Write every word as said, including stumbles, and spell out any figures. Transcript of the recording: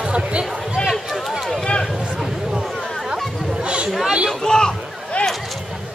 Frappé. Joli.